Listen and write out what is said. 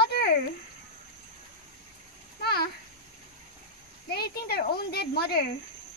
Mother! Ma, they're eating their own dead mother.